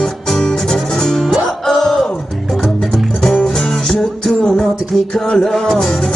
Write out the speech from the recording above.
Oh oh. Je tourne en Technicolor.